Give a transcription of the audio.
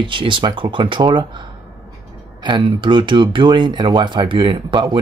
Which is microcontroller, and Bluetooth built-in and Wi-Fi built-in, but we